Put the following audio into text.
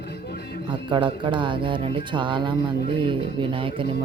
అక్కడక్కడ ఆగారండి చాలామంది వినాయక.